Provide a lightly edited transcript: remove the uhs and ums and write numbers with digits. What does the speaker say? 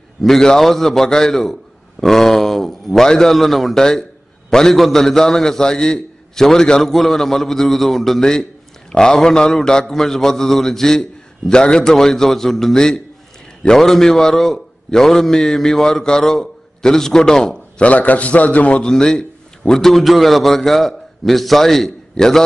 మీకు రావాల్సిన బకాయిలు వాయిదాల్లోనే ఉంటాయి. పని కొంత నిదానంగా సాగి చివరికి అనుకూలమైన మలుపు తిరుగుతూ ఉంటుంది. ఆభరణాలు, డాక్యుమెంట్స్ భద్రత గురించి జాగ్రత్త వహించవలసి ఉంటుంది. ఎవరు మీ వారో ఎవరు మీ వారు కారో తెలుసుకోవడం చాలా కష్టసాధ్యమవుతుంది. వృత్తి ఉద్యోగాల పరంగా మీ స్థాయి యథా.